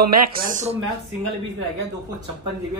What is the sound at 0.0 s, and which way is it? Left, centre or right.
Speech, right.